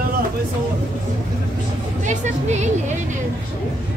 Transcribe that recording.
باش.